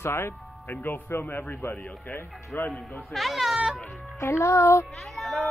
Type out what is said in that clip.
Side and go film everybody, okay? Run and go say hi to everybody. Hello.